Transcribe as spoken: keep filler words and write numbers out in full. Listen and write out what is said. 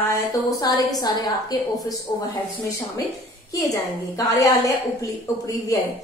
है, तो वो सारे के सारे आपके ऑफिस ओवरहेड्स में शामिल किए जाएंगे। कार्यालय उपरिव्यय।